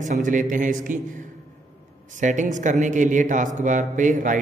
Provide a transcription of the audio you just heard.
समझ लेते हैं इसकी। सेटिंग्स करने के लिए टास्क बार पे राइट।